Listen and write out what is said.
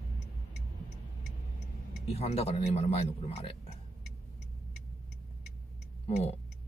違反だからね、今の前の車あれ。もう。